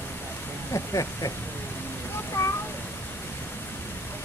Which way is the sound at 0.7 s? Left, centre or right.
Left.